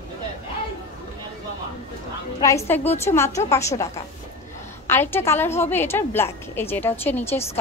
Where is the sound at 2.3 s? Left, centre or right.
Centre.